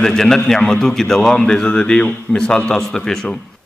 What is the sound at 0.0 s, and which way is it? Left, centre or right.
A man's voice, centre.